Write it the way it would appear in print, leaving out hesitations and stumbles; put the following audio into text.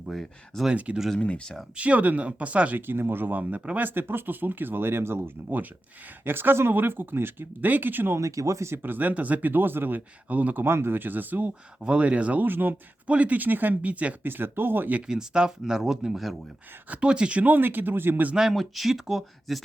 Зеленський дуже змінився. Ще один пасаж, який не можу вам не привести, про стосунки з Валерієм Залужним. Отже, як сказано в уривку книжки, деякі чиновники в офісі президента запідозрили головнокомандувача ЗСУ Валерія Залужного в політичних амбіціях після того, як він став народним героєм. Хто ці чиновники, друзі, ми знаємо чітко зі